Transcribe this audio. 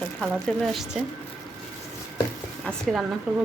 খালা চলে আসছে। আজকে রান্না করবো।